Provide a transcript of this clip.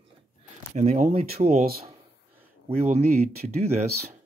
And the only tools we will need to do this